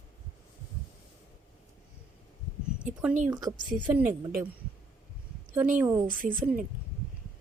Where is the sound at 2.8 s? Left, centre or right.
Centre.